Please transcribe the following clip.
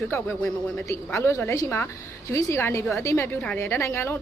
ရွေးကောက်ပွဲဝင်မဝင်မသိဘူး။ဘာလို့လဲဆိုတော့လက်ရှိမှာ UEC ကနေပြီးတော့အသိအမှတ်ပြုထားတဲ့တနိုင်ငံလုံး။